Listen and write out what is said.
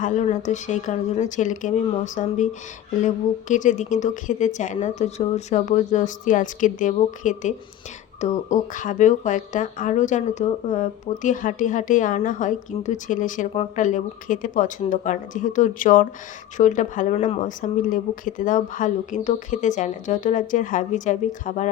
ভালো না, তো সেই কারণের জন্য ছেলেকে আমি মৌসাম্বি লেবু কেটে দিই, কিন্তু খেতে চায় না। তো জোর জবরদস্তি আজকে দেবো খেতে, তো ও খাবেও কয়েকটা। আরও জানো তো প্রতি হাটে হাটে আনা হয়, কিন্তু ছেলে সেরকম একটা লেবু খেতে পছন্দ করে না, যেহেতু জ্বর, শরীরটা ভালো না, মৌসাম্বির লেবু খেতে দেওয়া ভালো, কিন্তু ও খেতে চায় না। যত রাজ্যের হাবি জাবি খাবার।